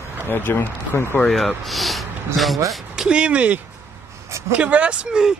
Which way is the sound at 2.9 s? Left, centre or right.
Centre.